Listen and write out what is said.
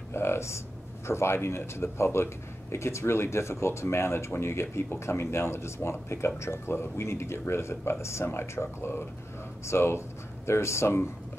Providing it to the public. It gets really difficult to manage when you get people coming down that just want a pickup truck load. We need to get rid of it by the semi-truck load. So there's some